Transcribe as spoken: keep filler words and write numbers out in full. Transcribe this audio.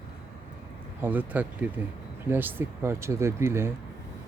Halı taklidi. Plastik parçada bile.